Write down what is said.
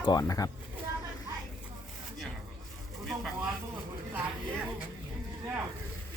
ก่อนนะครับ